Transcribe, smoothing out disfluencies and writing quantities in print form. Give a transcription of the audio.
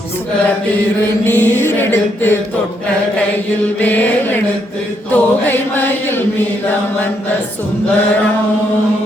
திருநீரெடுத்து தொட்ட கையில் வேலெடுத்து தோகை மயில் மீதம் வந்த சுந்தரம்.